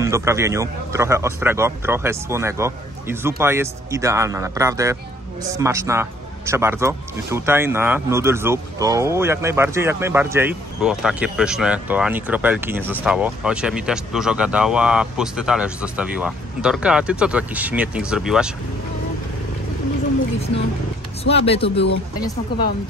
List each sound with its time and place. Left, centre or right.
0.0 s a man's voice: centre
21.2 s speech: centre